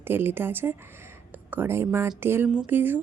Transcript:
તે લીધા છે. તો કઢાઈમાં તેલ મૂકીશું.